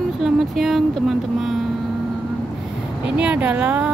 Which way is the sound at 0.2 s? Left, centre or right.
Centre.